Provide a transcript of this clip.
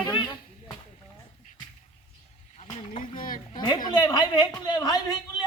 ভেকুলে ভাই, ভেকুলে ভাই, ভেকুলে।